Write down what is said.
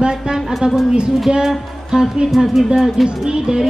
Jabatan ataupun wisuda Hafidh Hafidhah Juz'i dari